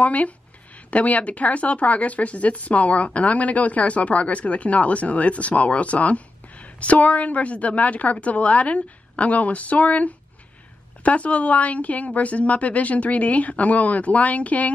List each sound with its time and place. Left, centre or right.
0.0 s speech: left